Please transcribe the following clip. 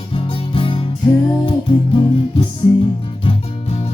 เธอคือคนพิเศษ